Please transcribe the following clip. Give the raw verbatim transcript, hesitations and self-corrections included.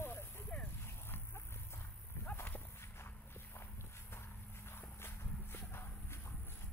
Sit down. Up. Up.